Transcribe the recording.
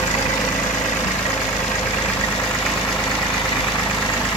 (no speech)